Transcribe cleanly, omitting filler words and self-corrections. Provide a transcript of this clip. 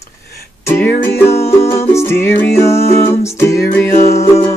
Deary arms, deary arms, deary arms.